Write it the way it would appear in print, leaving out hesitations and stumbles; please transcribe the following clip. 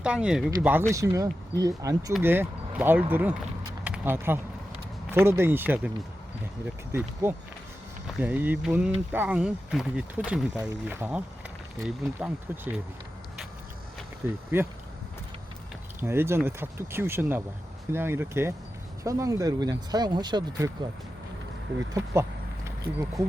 땅이에요. 여기 막으시면 이 안쪽에 마을들은 다 걸어 다니셔야 됩니다. 예, 이렇게 돼 있고, 예, 이분 땅 여기 토지입니다. 여기가 예, 이분 땅 토지예요. 이렇게 돼 있고요. 예, 예전에 닭도 키우셨나 봐요. 그냥 이렇게 현황대로 그냥 사용하셔도 될 것 같아요. 여기 텃밭, 이거 고기.